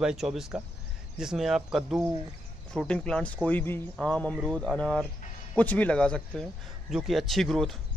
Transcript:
By 24 का, जिसमें आप कद्दू, फ्रूटिंग प्लांट्स कोई भी, आम, अमरूद, अनार, कुछ भी लगा सकते हैं, जो कि अच्छी ग्रोथ।